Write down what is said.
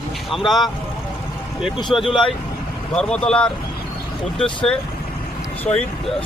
আমরা 21শে জুলাই ধর্মতলার উদ্দেশ্যে শহীদ।